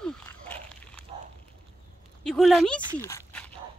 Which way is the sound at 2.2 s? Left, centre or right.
Centre.